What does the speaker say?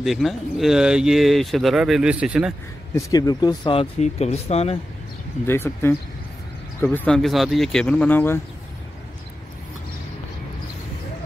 देखना है, ये शाहदरा रेलवे स्टेशन है, इसके बिल्कुल साथ ही कब्रिस्तान है, देख सकते हैं कब्रिस्तान के साथ ही ये केबिन बना हुआ है।